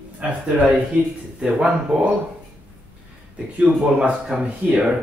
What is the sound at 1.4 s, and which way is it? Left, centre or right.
Speech, centre.